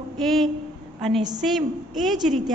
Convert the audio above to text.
એ અને સેમ એ જ રીતે.